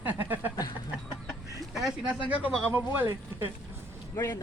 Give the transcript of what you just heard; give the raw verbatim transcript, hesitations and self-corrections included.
Kaya sinasangga ko baka mabuwal eh. Marian.